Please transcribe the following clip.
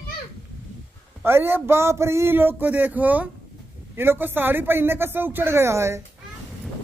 अरे बाप रे, ये लोग को देखो, ये लोग को साड़ी पहनने का शौक चढ़ गया है।